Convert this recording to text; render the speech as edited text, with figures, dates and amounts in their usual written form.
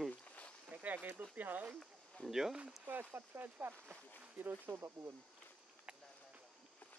គេទៅផ្ទះហើយ យោ ឆ្វេងស្បាត់ឆ្វេងស្បាត់គេរត់ចូល14។